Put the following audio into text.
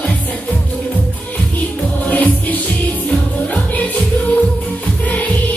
Тук-тук, і поїзд спішить, знову роблячи круг.